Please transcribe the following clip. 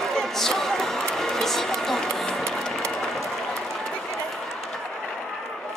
ショート藤本君。